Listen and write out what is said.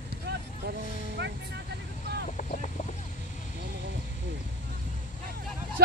Parang...